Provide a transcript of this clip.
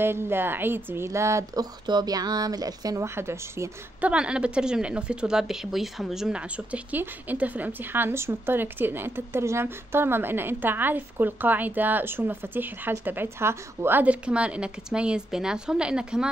عيد ميلاد أخته بعام 2021. طبعا أنا بترجم لأنه في طلاب بيحبوا يفهموا الجملة عن شو بتحكي. أنت في الامتحان مش مضطر كتير إن أنت تترجم، طالما ما إن أنت عارف كل قاعدة شو المفاتيح الحل تبعتها، وقادر كمان إنك تميز بيناتهم، لأن كمان.